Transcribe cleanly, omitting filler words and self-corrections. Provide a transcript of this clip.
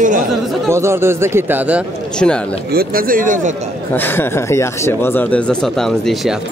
Bozorda o'zida ketadi. Tushunarli. O'tmasa uydan sotadi. Yaxshi, bozorda o'zida sotamiz deyishyapti.